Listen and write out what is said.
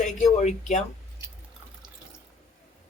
ഒഴിക്കാം.